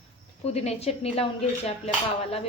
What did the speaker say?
पुदिन्याची चटणी लावून घ्यायची आपल्या पावाला.